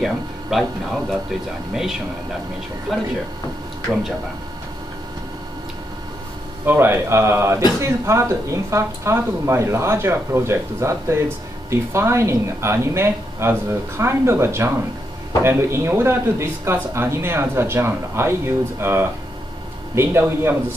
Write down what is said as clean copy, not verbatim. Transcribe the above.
Right now, that is animation and animation culture from Japan. All right, this is in fact, part of my larger project that is defining anime as a kind of a genre. And in order to discuss anime as a genre, I use Linda Williams'